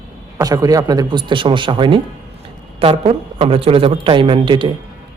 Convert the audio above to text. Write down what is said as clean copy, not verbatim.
আশা করি আপনাদের বুঝতে সমস্যা হয়নি। তারপর আমরা চলে যাব টাইম অ্যান্ড ডেটে।